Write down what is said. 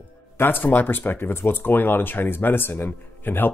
That's from my perspective, it's what's going on in Chinese medicine and can help.